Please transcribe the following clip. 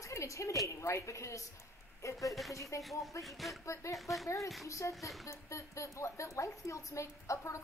Kind of intimidating, right? Because you think, well, but Meredith, you said that length fields make a protocol.